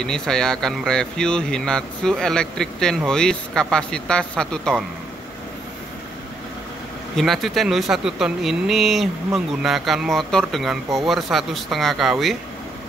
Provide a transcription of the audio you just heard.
Ini saya akan mereview Hinatshu Electric Chain Hoist kapasitas 1 ton. Hinatshu Chain Hoist 1 ton ini menggunakan motor dengan power 1,5 kW.